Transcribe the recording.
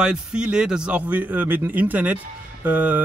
Weil viele, das ist auch mit dem Internet,